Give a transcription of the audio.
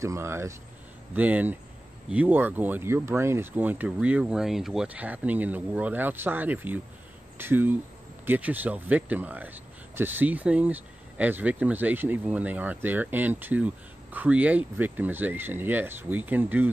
Victimized, then your brain is going to rearrange what's happening in the world outside of you to get yourself victimized, to see things as victimization even when they aren't there, and to create victimization. Yes, we can do